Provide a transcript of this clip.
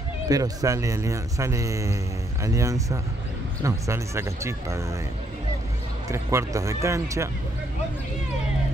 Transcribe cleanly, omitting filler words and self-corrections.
Pero sale Alianza, no, sale Sacachispa de tres cuartos de cancha.